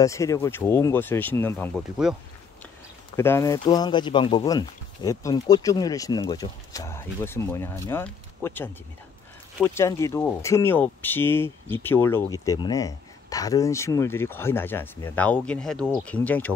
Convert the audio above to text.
세력을 좋은 것을 심는 방법이고요. 그 다음에 또 한 가지 방법은 예쁜 꽃 종류를 심는 거죠. 자, 이것은 뭐냐 하면 꽃잔디입니다. 꽃잔디도 틈이 없이 잎이 올라오기 때문에 다른 식물들이 거의 나지 않습니다. 나오긴 해도 굉장히